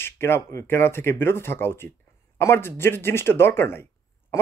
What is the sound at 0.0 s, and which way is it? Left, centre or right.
Speech, left.